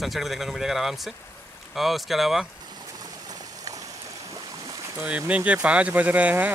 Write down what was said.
Sunset भी देखने को मिलेगा आराम से। और उसके अलावा तो इवनिंग के 5 बज रहे हैं।